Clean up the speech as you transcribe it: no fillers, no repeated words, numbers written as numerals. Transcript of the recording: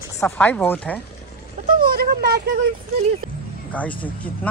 सफाई बहुत है। तो वो देखो मैट का कोई गाइस कितना।